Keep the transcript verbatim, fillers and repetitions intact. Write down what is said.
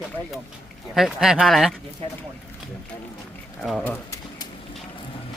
ให้ให้พระอะไรนะ เหรียญแช่น้ำมนต์ อ๋อ